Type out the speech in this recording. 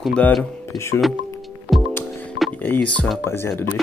Secundário, fechou? E é isso, rapaziada. Deixa